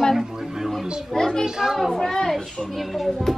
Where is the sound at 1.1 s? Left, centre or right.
Centre.